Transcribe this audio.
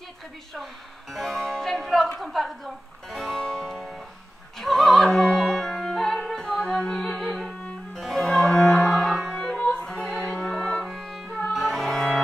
Trébuchon, j'implore ton pardon. Caro, perdonami, lo segno.